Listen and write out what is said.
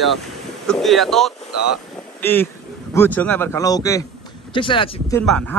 Cực kỳ là tốt. Đó, đi vượt chướng ngại vật khá là ok. Chiếc xe là phiên bản.